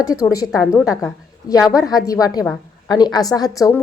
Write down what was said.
ते थोडेसे तांदूळ टाका, यावर हा दिवा ठेवा आणि असा हा.